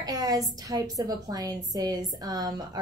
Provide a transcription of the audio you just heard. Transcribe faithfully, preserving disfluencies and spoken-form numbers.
As types of appliances um,